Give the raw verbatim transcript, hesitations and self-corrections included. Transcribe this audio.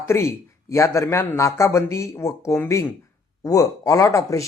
रात्री या दरम्यान नाकाबंदी व कोम्बिंग व all out operation.